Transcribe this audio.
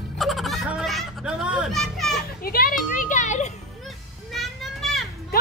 Naman! You got it, Rican!